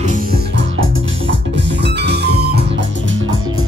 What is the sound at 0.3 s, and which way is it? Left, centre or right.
Music, right.